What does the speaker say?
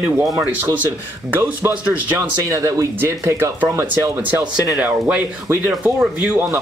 New Walmart exclusive Ghostbusters John Cena that we did pick up from Mattel. Mattel sent it our way. We did a full review on the